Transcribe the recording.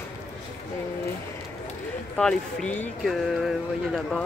Et par les flics, vous voyez là-bas.